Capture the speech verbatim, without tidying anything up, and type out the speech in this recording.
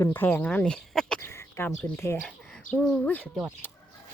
ขึ้นแทงนั่นนี่ กำขึ้นแท้อุ้ยสุดยอด